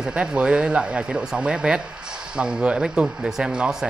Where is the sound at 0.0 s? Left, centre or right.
Centre.